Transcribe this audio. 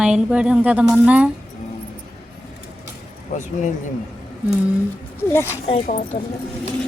Oil పడాం కదా మొన్న. పసుపు నీళ్ళు చిమ్ము. అయిపోతుంది.